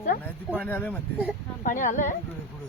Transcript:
नाही, ती पाणी आलंय म्हणते. पाणी आलंय.